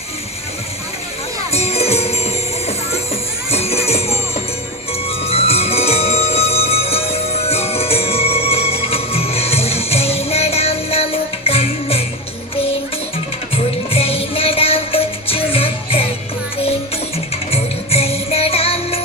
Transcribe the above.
ഒരു തൈ നടാം നമുക്കമ്മയ്ക്കു വേണ്ടി, ഒരു തൈ നടാം കൊച്ചു മക്കൾക്കു വേണ്ടി, ഒരു തൈ നടാം.